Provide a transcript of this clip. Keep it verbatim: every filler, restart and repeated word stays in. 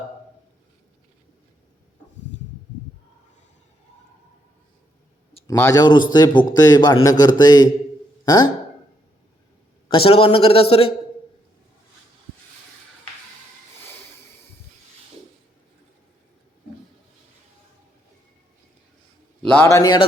माझ्यावर रुसतंय, फुगतंय, भांडणं करतंय. हां, कशाला भांडणं करत असतो रे? लाड आणि अडा.